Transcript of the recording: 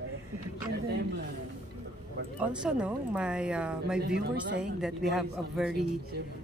And then also, no, my viewers saying that we have a very